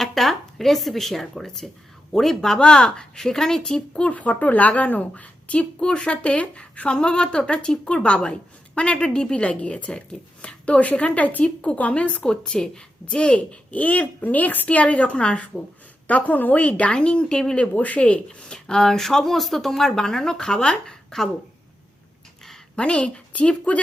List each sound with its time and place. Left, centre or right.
0.0 s speech: centre
4.1 s a woman's voice: left
16.0 s a woman's voice: left
17.6 s a woman's voice: left
18.3 s speech: centre
22.4 s a woman's voice: centre